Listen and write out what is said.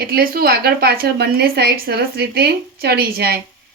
એટલે શું, આગળ પાછળ બંને સાઈડ સરસ રીતે ચડી જાય.